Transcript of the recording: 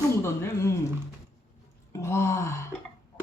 묻었네. 와.